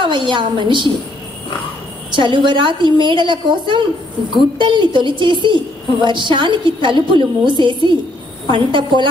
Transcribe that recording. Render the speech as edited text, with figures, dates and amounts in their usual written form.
అయ్యా మనిషి. చలువరాతి మేడల కోసం గుట్టల్ని తొలిచేసి, వర్షానికి తలుపులు మూసేసి, పంట పొలా.